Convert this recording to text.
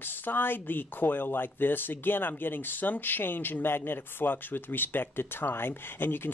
Inside the coil like this, again, I'm getting some change in magnetic flux with respect to time, and you can